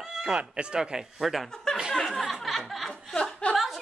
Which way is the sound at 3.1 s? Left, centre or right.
Centre.